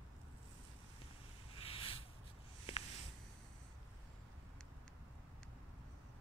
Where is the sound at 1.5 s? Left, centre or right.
Centre.